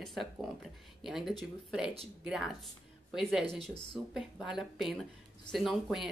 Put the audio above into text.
Nessa compra. E ainda tive frete grátis. Pois é, gente, super vale a pena. Se você não conhece